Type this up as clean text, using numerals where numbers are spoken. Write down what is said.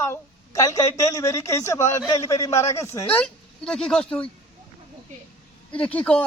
কালকে ডেলিভারি কেসে ডেলিভারি মারা গেছে। এই, এটা কি কস তুই? এটা কি কর?